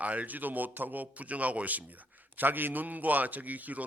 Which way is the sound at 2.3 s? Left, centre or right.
Right.